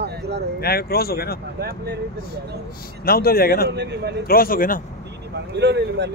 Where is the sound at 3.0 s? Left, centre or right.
Left.